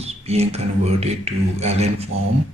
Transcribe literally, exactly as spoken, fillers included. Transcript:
Being converted to ln form.